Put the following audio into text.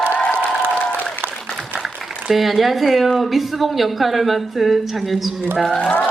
네, 안녕하세요. 미스봉 역할을 맡은 장연주입니다.